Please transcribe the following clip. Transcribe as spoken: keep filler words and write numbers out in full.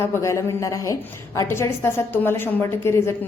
बघायला मिळणार आहे. अठ्ठेचाळीस तासात तुम्हाला शंभर टक्के रिझल्ट.